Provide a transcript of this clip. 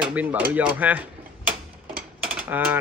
Pin bự vô ha.